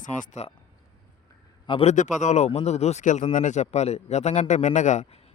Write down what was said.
సంస్థ అభివృద్ధి పదంలో ముందుకు దూసుకెళ్తుందనే చెప్పాలి. గతం కంటే మిన్నగా.